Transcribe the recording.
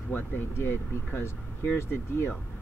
What they did, because here's the deal.